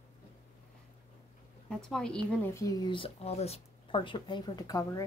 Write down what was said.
That's why even if you use all this parchment paper to cover